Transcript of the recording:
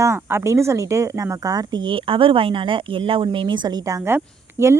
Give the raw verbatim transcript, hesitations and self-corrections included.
அப்படின்னு சொல்லிட்டு நம்ம கார்த்தியே அவர் வாயினால் எல்லா உண்மையுமே சொல்லிட்டாங்க. எல்லா.